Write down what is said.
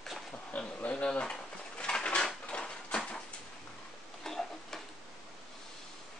Em lấy ra.